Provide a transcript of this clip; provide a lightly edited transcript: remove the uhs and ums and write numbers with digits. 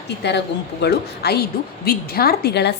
ಮತ್ತಿತರ ಗುಂಪುಗಳು. 5. ವಿದ್ಯಾರ್ಥಿಗಳ.